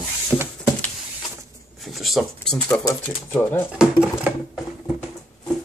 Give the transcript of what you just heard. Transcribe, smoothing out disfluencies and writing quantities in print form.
I think there's some stuff left here. Throw it out.